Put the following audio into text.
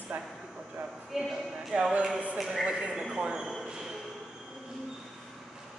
Back and people drop food on there. Yeah, Willie was sitting looking in the corner.